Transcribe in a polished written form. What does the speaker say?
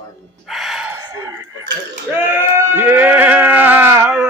Yeah!